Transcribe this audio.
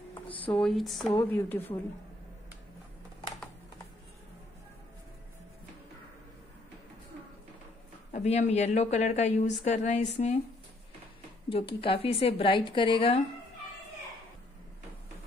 So it's so beautiful. अभी हम yellow colour का यूज़ कर रहे हैं इसमें, जो कि काफ़ी से ब्राइट करेगा।